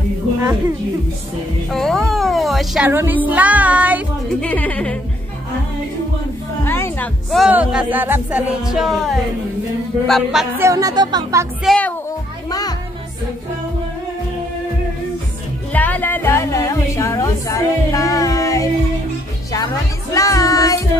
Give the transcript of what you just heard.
Oh, Sharon is life. Ay, nako, kasarap sa lechon. Pampaksiw na to, pangpaksiw. Ugma. La la la la, Sharon, Sharon life. Sharon is life.